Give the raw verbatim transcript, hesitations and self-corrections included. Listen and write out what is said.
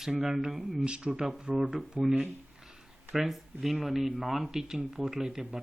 Institute of Road, Pune. Friends, దీనిలోని non teaching పోస్టులు అయితే.